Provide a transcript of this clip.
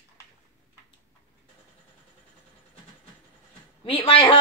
Meet my